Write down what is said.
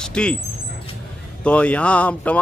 तो यहाँ हम।